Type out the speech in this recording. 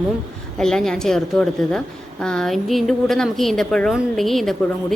എല്ലാം ഞാൻ ചേർത്ത് കൊടുത്തത്. ഇതിന്റെ കൂടെ നമുക്ക് ഈന്തപ്പഴം ഉണ്ടെങ്കിൽ ഈന്തപ്പഴം കൂടി.